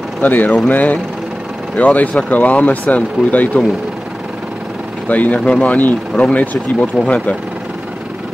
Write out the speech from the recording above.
Tady je rovný, jo, a tady se takhle láme sem kvůli tady tomu. Že tady jinak normální rovnej třetí bod vohnete.